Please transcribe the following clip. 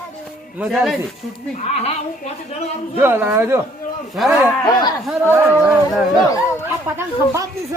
મજા આવશે. હા, હું 5000 વાળું. જો લાવ્યો, જો. હા, હા, હા. આ પતંગ ખંભાતની છે.